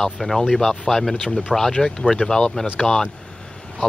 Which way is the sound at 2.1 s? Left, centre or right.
Centre.